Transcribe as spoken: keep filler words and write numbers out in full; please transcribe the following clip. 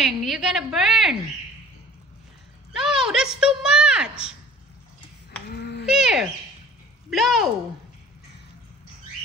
You're gonna burn. No, that's too much. Here, blow.